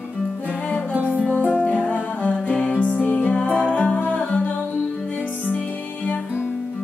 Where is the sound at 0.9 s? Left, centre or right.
Right.